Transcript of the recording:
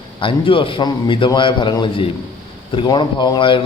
5 വർഷം മിതമായ ഫലങ്ങളും ചെയ്യും. ത്രികോണ ഭാവങ്ങളായ.